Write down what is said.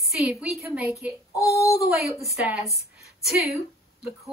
See if we can make it all the way up the stairs to the